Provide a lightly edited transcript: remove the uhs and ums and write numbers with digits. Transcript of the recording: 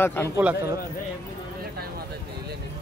ಅನುಕೂಲ ಆಗ್ತದೆ.